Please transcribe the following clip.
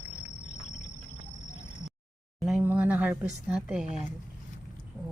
Ano yung mga na-harvest natin?